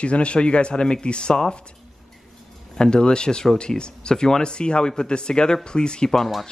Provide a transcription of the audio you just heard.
She's going to show you guys how to make these soft and delicious rotis. So if you want to see how we put this together, please keep on watching.